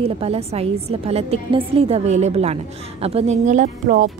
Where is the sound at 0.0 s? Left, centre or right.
Centre.